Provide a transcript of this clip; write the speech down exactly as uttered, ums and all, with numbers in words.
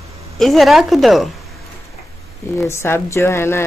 इसे रख दो। ये सब जो है ना।